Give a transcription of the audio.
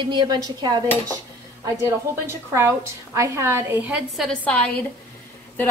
Me a bunch of cabbage. I did a whole bunch of kraut. I had a head set aside that